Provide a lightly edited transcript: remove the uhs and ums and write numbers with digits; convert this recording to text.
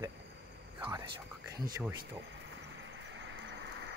いかがでしょうか。顕彰碑と。